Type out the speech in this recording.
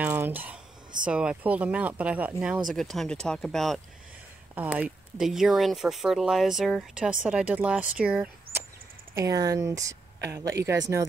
So I pulled them out, but I thought now is a good time to talk about the urine for fertilizer test that I did last year, and let you guys know.